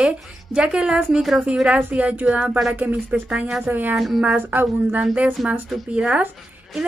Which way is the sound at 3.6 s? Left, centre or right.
Right.